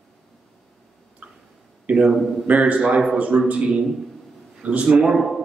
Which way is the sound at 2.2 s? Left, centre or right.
Centre.